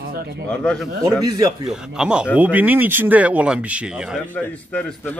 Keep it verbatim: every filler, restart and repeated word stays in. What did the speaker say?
Onu Kardeşim sen, biz yapıyor. Ama hobinin içinde olan bir şey yani. Sen de ister istemez.